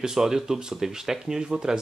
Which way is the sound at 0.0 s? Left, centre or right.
Centre.